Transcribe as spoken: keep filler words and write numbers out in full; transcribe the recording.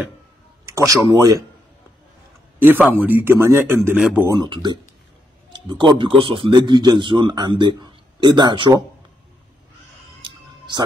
Caution ya. Ife a nwere ike manye end n'ebe ọ nọ today because because of negligence and ịda achọ.